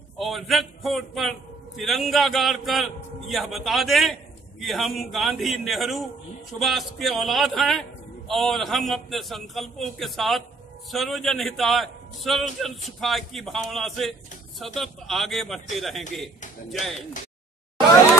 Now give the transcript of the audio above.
और red fort पर तिरंगा गाड़ कर यह बता दें कि हम गांधी, नेहरू, सुभाष के औलाद हैं और हम अपने संकल्पों के साथ सर्वजन हिताय सर्वजन सुखाय की भावना से सतत आगे बढ़ते रहेंगे। जय हिंद।